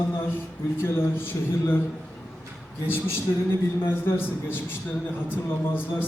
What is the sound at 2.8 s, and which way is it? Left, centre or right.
Speech, left.